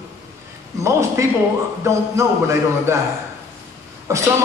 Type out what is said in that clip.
Most people don't know when they're going to die. Some